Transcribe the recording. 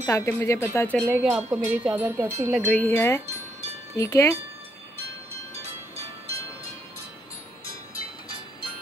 ताकि मुझे पता चले कि आपको मेरी चादर कैसी लग रही है। ठीक है।